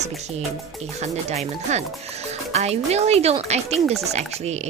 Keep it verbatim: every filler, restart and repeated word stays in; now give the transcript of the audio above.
Became a hundred diamond hunt. I really don't, I think this is actually